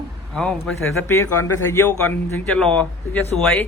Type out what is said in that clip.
เอาไปใส่สเปรย์ก่อน ไปใส่เจลก่อน ถึงจะหล่อ ถึงจะสวย